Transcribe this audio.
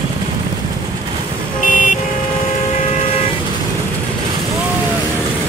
(no speech)